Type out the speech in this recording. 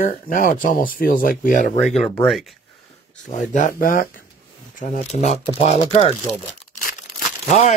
Now it almost feels like we had a regular break. Slide that back. Try not to knock the pile of cards over. All right.